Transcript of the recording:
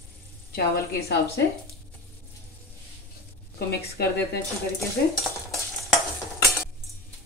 चावल के हिसाब से। इसको मिक्स कर देते हैं अच्छे तरीके से।